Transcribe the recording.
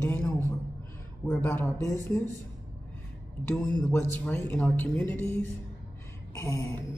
Ain't over. We're about our business, doing what's right in our communities, and